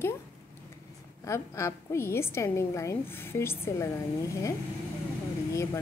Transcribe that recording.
अब आपको ये स्टैंडिंग लाइन फिर से लगानी है और ये।